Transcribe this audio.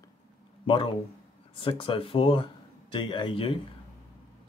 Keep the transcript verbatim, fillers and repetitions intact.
Model six oh four D A U.